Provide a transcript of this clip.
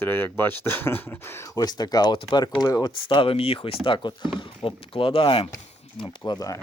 Як бачите, ось така. От тепер, коли от ставимо їх ось так, от обкладаємо.